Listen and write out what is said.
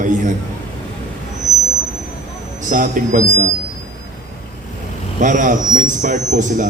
Kababaihan sa ating bansa para ma-inspired po sila.